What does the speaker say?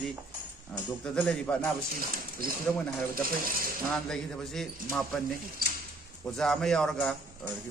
ꯗꯣꯛꯇꯔꯗ ꯂꯩꯔꯤꯕ ꯑꯅꯥꯕꯁꯤꯡ ꯍꯧꯖꯤꯛ ꯈꯨꯗꯝ ꯑꯣꯏꯅ ꯍꯥꯏꯔꯕꯗ ꯑꯩꯈꯣꯏ ꯅꯍꯥꯟ ꯂꯩꯈꯤꯗꯕꯁꯤ 9ꯅꯤ꯫ ꯑꯣꯖꯥ ꯑꯃ ꯌꯥꯎꯔꯒ꯫